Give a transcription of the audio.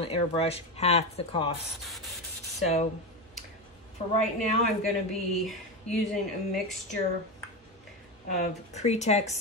Airbrush, half the cost. So for right now, I'm gonna be using a mixture of Cretex